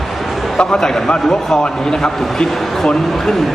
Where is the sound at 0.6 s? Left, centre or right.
Centre.